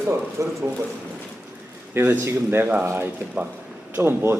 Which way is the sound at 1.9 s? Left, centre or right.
Right.